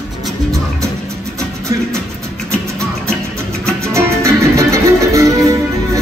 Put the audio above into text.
(no speech)